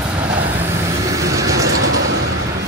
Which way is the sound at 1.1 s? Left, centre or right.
Right.